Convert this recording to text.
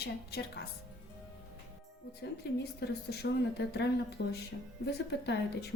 Черкас. У центрі міста розташована Театральна площа. Ви запитаєте, чому